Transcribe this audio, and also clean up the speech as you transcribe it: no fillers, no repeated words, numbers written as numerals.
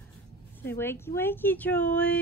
Say wakey, wakey, Joy.